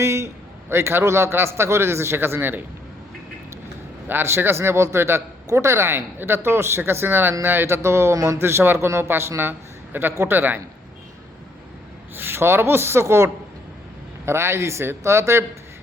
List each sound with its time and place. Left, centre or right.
0.0 s a man's voice: right
4.1 s speech: right
8.4 s speech: right
12.1 s speech: right